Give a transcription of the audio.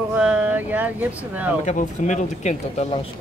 Ja, je hebt ze wel. Ja, maar ik heb over het gemiddelde kind dat daar langs.